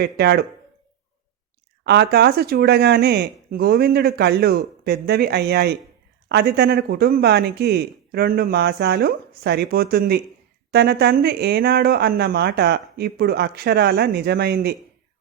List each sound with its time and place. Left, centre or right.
0.0 s speech: right
1.8 s speech: right